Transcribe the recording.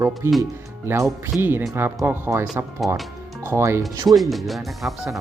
รพพี่ แล้วพี่นะครับก็คอย support คอยช่วยเหลือนะครับสนับ